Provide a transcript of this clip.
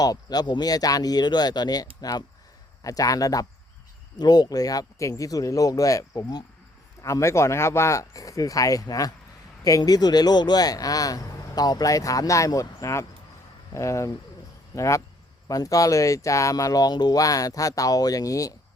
อบ แล้วผมมีอาจารย์ดีแล้วด้วยตอนนี้นะครับ อาจารย์ระดับ โลกเลยครับ เก่งที่สุดในโลกด้วย ผม อำไว้ก่อนนะครับว่าคือใครนะ เก่งที่สุดในโลกด้วย ตอบอะไรถามได้หมดนะครับ นะครับ มันก็เลยจะมาลองดูว่าถ้าเตาอย่างนี้